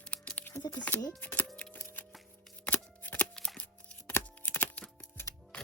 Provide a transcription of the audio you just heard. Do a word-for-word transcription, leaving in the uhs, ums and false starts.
한 세트씩.